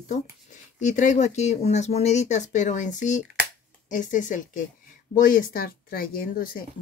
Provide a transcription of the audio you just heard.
Y traigo aquí unas moneditas, pero en sí este es el que voy a estar trayendo, ese.